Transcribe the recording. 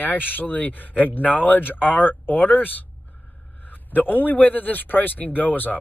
Actually acknowledge our orders, the only way that this price can go is up.